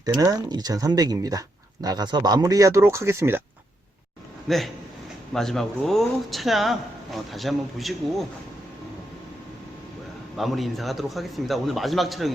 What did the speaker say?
때는 2300입니다. 나가서 마무리하도록 하겠습니다. 네, 마지막으로 차량 다시 한번 보시고 마무리 인사하도록 하겠습니다. 오늘 마지막 차량.